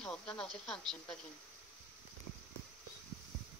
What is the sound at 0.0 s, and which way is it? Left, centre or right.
Speech, centre.